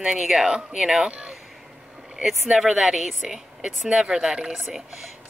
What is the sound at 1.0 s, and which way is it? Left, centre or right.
Speech, right.